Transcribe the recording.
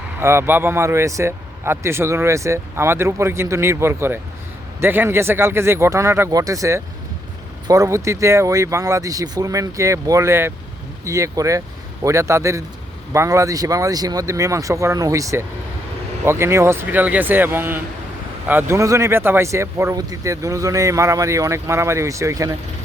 বাবা মা রয়েছে, আত্মীয় স্বজন রয়েছে, আমাদের উপরে কিন্তু নির্ভর করে। দেখেন গেছে কালকে যে ঘটনাটা ঘটেছে, পরবর্তীতে ওই বাংলাদেশি ফুরম্যানকে বলে ইয়ে করে ওইটা তাদের বাংলাদেশির মধ্যে মীমাংসা করানো হয়েছে। ওকে নিয়ে হসপিটাল গেছে এবং দুজনেই ব্যথা পাইছে। পরবর্তীতে দুজনেই মারামারি, অনেক মারামারি হয়েছে ওইখানে।